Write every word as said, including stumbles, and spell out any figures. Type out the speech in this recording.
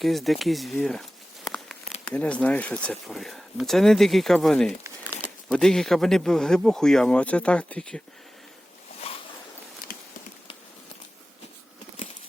Якийсь дикий звір. Я не знаю, що це порив. Ну це не дикі кабани. Бо дикі кабани були в глибоку яму, а це так тільки.